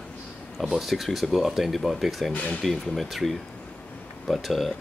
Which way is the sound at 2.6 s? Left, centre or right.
Centre.